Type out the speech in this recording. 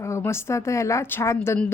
मस्त आता याला छान.